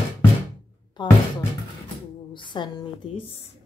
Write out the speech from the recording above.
person who sent me this.